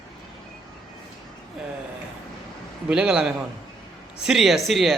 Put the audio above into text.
ভুলে গেলাম এখন। সিরিয়া।